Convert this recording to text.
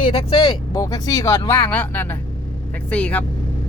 แท็กซี่โบกแท็กซี่ก่อนว่างแล้วนั่นนะแท็กซี่ครับ